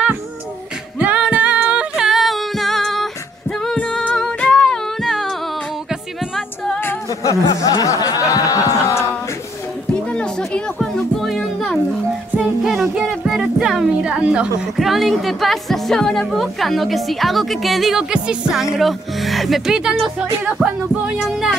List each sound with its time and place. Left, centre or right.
0.9 s music: centre
3.7 s music: centre
7.1 s a sound: left
10.1 s music: centre
14.8 s a woman's voice: centre